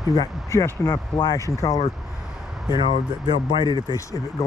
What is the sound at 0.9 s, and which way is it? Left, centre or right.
Speech, left.